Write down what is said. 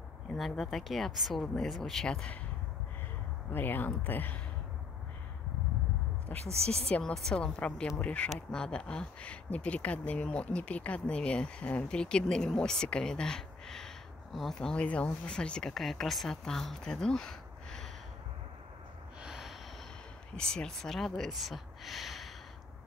Иногда такие абсурдные звучат варианты. Потому что системно в целом проблему решать надо, а не перекидными мостиками, да. Вот, мы идем, вот посмотрите, какая красота. Вот иду, и сердце радуется.